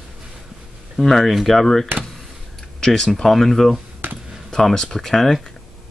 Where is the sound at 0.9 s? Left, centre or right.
Centre.